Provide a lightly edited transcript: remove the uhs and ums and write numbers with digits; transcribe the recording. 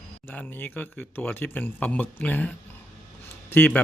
ด้านนี้ก็คือตัวที่เป็นปลาหมึกนะฮะ ที่แบบ